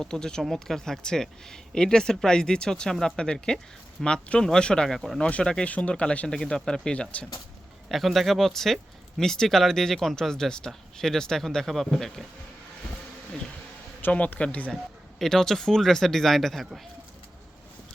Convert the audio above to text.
কত যে চমৎকার থাকছে। এই ড্রেসের প্রাইস দিচ্ছে হচ্ছে আমরা আপনাদেরকে মাত্র 900 টাকা করে। 900 টাকা এই সুন্দর কালেকশনটা কিন্তু আপনারা পেয়ে যাচ্ছেন। এখন দেখাবো হচ্ছে মিষ্টি কালার দিয়ে যে কন্ট্রাস্ট ড্রেসটা, সেই ড্রেসটা এখন দেখাবো আপনাদেরকে। এই যে চমৎকার ডিজাইন, এটা হচ্ছে ফুল ড্রেসের ডিজাইনটা থাকবে।